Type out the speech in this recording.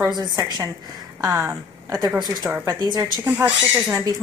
Frozen section at the grocery store. But these are chicken Potstickers and then beef.